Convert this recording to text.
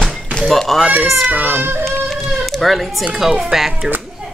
Bought all this from Burlington Coat Factory.